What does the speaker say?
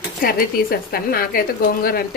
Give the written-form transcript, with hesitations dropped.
Curry తీసేస్తాను. నాకైతే గోంగూర అంటే